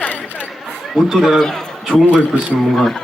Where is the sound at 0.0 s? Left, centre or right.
Left.